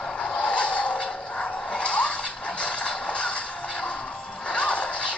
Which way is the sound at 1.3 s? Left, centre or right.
Left.